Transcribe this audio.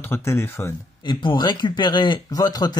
Téléphone. Et pour récupérer votre